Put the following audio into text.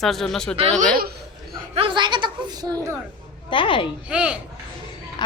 তার জন্য সৌদি আরবে। আমার জায়গাটা খুব সুন্দর। তাই? হ্যাঁ।